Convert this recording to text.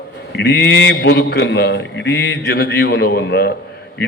ಇಡೀ ಬದುಕನ್ನ, ಇಡೀ ಜನಜೀವನವನ್ನ.